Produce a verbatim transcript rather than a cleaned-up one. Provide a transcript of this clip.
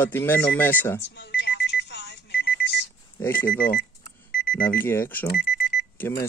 Πατημένο μέσα. Έχει εδώ να βγει έξω και μέσα.